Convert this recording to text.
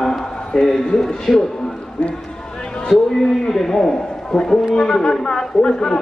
白なんですね。そういう意味でも、ここにいる多くの